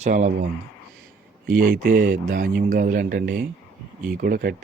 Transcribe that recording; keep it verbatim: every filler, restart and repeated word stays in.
చాలా బాగుంది. ఇవి అయితే ధాన్యం గాజులు అంటండి. ఇవి కూడా కట్టి.